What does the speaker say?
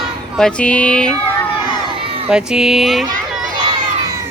પછી. પછી.